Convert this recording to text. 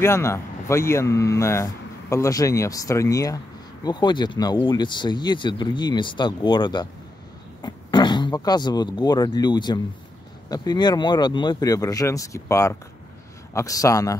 На военное положение в стране, выходят на улицы, ездят в другие места города, показывают город людям. Например, мой родной Преображенский парк. Оксана.